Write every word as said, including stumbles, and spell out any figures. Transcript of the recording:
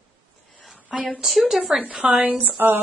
I have two different kinds of